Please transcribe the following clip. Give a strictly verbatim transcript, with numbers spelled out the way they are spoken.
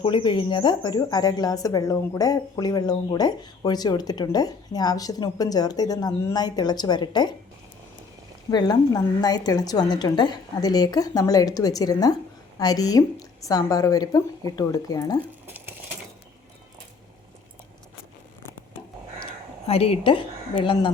പുളി പിഴിഞ്ഞത് ഒരു അര ഗ്ലാസ് വെള്ളവും കൂടെ പുളിവെള്ളവും കൂടെ ഒഴിച്ചു കൊടുത്തിട്ടുണ്ട്. ഇനി ആവശ്യത്തിന് ഉപ്പും ചേർത്ത് ഇത് നന്നായി തിളച്ച് വരട്ടെ. വെള്ളം നന്നായി തിളച്ച് വന്നിട്ടുണ്ട്. അതിലേക്ക് നമ്മൾ എടുത്തു വെച്ചിരുന്ന അരിയും സാമ്പാർ പരിപ്പും ഇട്ട് കൊടുക്കുകയാണ്. അരിയിട്ട് വെള്ളം.